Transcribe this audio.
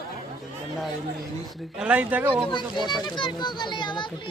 ಎಲ್ಲ ಇಲ್ಲಿ ಹೆಂಗಸ್ರಿಗೆ ಎಲ್ಲ ಇದ್ದಾಗ ಹೋಗ್ಬೋದು ಬೋಟಲ್ಲಿ. ಅದೆಲ್ಲ ಕಟ್ಟಿ.